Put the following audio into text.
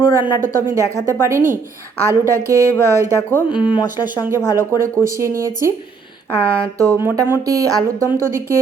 রান্নাটা তো আমি দেখাতে পারিনি। আলুটাকে দেখো মশলার সঙ্গে ভালো করে কষিয়ে নিয়েছি। তো মোটামুটি আলুর দম তো ওদিকে।